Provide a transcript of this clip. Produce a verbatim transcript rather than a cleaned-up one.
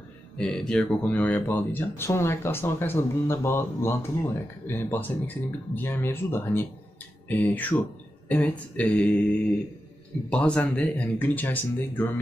E, diğer o konuyu oraya bağlayacağım. Son olarak da aslına bakarsanız bununla bağlantılı olarak e, bahsetmek istediğim bir diğer mevzu da hani e, şu. Evet, e, bazen de hani gün içerisinde görme